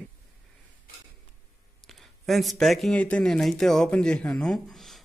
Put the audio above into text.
Friends, packing అయితే నేనైతే open చేసినాను.